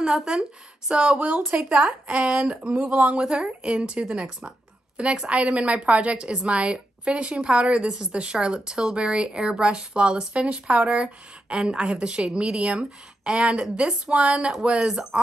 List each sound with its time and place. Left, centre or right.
0.0 s speech: centre
1.7 s a woman's voice: right
2.9 s a woman's voice: right
3.2 s a woman's voice: centre